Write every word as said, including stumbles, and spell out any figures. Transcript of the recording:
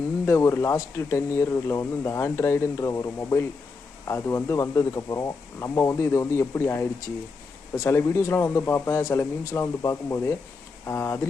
இந்த ஒரு last ten இயரில் வந்து இந்த ஆண்ட்ராய்டுன்ற ஒரு மொபைல் அது வந்து வந்ததுக்கப்புறம் நம்ம வந்து இது வந்து எப்படி ஆயிடுச்சு. இப்போ சில வீடியோஸ்லாம் வந்து பார்ப்பேன், சில மீம்ஸ்லாம் வந்து பார்க்கும்போது அதில்.